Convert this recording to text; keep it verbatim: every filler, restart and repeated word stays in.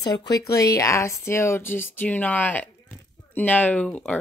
So quickly, I still just do not know or